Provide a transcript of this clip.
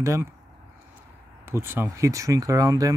Them, put some heat shrink around them.